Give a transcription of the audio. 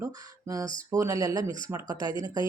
ಸ್ಪೂನಲ್ಲೆಲ್ಲ mix ಮಾಡ್ಕೊತಾ ಇದ್ದೀನಿ. ಕೈ.